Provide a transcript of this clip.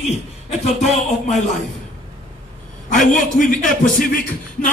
At the door of my life. I work with Air Pacific. Now.